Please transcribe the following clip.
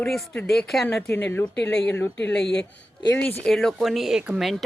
Tourist દેખ્યા નથી ને લૂંટી લઈએ, લૂંટી લઈએ, એવી જ એ લોકોની એક.